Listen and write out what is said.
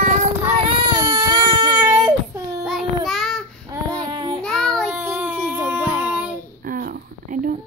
But now I think he's away. Oh, I don't.